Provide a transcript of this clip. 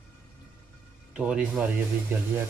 तोरी हमारी अभी गली है।